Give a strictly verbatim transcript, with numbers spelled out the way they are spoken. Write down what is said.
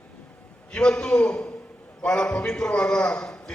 ಇವತ್ತು ಬಹಳ ಪವಿತ್ರವಾದ.